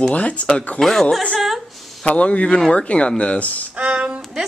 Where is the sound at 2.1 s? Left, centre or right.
Left.